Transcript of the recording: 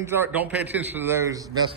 Don't pay attention to those messed